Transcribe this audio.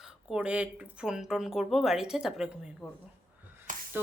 করে একটু phone tone করবো বাড়িতে, তারপরে ঘুমিয়ে পড়বো। তো।